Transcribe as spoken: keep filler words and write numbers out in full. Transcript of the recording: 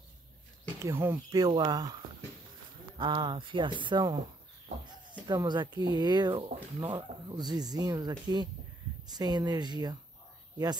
Que rompeu a, a fiação. Estamos aqui, eu, nós, os vizinhos aqui, sem energia. E a